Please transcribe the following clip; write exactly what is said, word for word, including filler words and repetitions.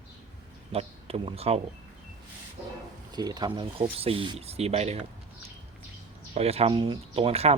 น็อตจะหมุนเข้า โอเคทำมันครบสี่สี่ใบเลยครับ เราจะทำตรงกันข้าม